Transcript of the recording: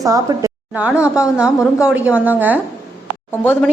சாப்பிட்டு நானும் அப்பாவும் தான் முருங்கைக்காய் உடிக்க வந்தோங்க. 9 மணி.